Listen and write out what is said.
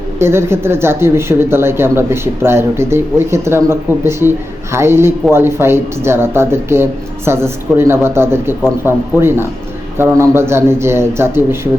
এদের ক্ষেত্রে জাতীয় বিশ্ববিদ্যালয়কে আমরা বেশি প্রায়োরিটি দিই। ওই ক্ষেত্রে আমরা খুব বেশি হাইলি কোয়ালিফাইড যারা, তাদেরকে সাজেস্ট করি না বা তাদেরকে কনফার্ম করি না, কারণ আমরা জানি যে জাতীয় বিশ্ববিদ্যালয়।